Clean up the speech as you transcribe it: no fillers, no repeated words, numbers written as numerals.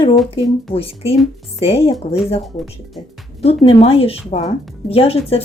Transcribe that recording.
Широким, вузьким, все як ви захочете. Тут немає шва, в'яжеться.